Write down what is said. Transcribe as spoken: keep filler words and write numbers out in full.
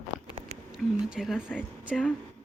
음, 제가 살짝.